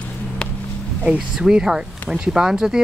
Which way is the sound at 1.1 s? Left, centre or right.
Centre.